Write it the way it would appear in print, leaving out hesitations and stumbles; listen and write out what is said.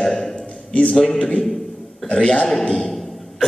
Is going to be reality.